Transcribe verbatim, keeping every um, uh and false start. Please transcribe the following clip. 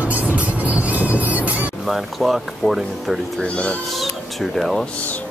Nine o'clock, boarding in thirty-three minutes to Dallas.